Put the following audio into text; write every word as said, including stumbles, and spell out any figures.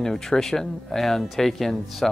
Nutrition and take in some.